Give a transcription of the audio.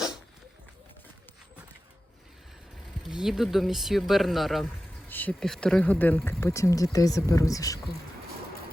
Їду до місьє Бернара. Ще 1,5 годинки, потім дітей заберу зі школи.